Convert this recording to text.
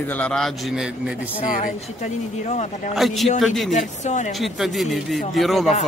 Della Raggi né di Siri. Ai cittadini di Roma, parliamo ai di milioni di persone. Cittadini di Roma.